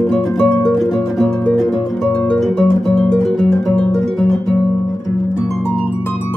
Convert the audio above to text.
(no speech)